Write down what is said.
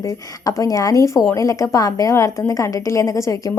അപ്പോൾ ഞാൻ ഈ ഫോണിലൊക്കെ പാമ്പിനെ വളർത്തുന്നത് കണ്ടിട്ടില്ലേ എന്നൊക്കെ ചോദിക്കുമ്പോൾ.